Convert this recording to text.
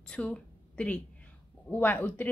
2 3 1 3.